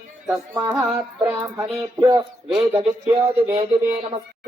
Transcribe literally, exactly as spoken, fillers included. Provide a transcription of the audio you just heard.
తస్మాత్ బ్రాహ్మణేభ్యో వేద విద్యో దివే దివే నమస్కారం.